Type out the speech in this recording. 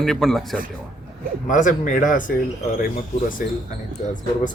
पण लक्षात ठेवा. महाराज, मेढा असेल, रहिमतपूर असेल आणि त्याचबरोबर.